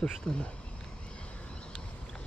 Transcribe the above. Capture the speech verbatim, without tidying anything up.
Что ли?